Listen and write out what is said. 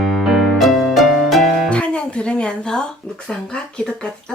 찬양 들으면서 묵상과 기도까지.